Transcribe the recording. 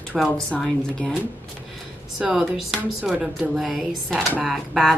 12 signs again. So there's some sort of delay, setback, bad